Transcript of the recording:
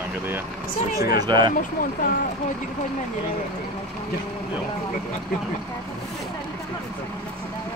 Engedélye szükséges, de... Most mondta, hogy mennyire örül, Jó. Szerintem nem hiszem, hogy akadály.